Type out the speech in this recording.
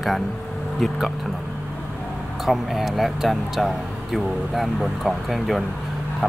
การยึดเกาะถนน คอมแอร์และจานจ่ายอยู่ด้านบนของเครื่องยนต์ทำ